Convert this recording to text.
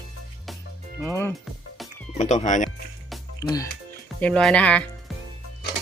มันต้องหาอย่าง เรียบร้อยนะคะ